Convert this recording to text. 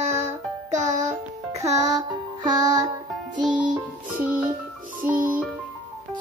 G K H G C C。